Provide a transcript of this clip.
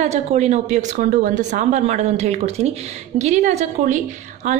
ರಾಜ ಕೋಳಿನ ಉಪಯೋಗಿಸ್ಕೊಂಡು ಒಂದು ಸಾಂಬಾರು ಮಾಡೋದು ಅಂತ ಹೇಳ್ಕೊಡ್ತೀನಿ. ಗಿರಿರಾಜ ಕೋಳಿ.